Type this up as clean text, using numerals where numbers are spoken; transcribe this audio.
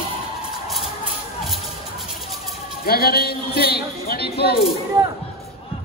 Gagarin Singh, Manipur.